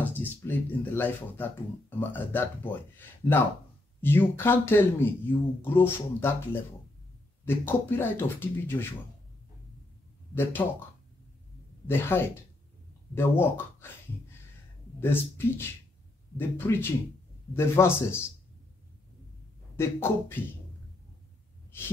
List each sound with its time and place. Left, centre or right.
0.0 s speech: centre
7.4 s speech: centre
10.6 s speech: centre
11.9 s speech: centre
15.0 s speech: centre
19.8 s speech: centre